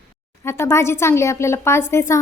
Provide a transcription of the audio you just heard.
आता भाजी चांगली आपल्याला 5 ते 6.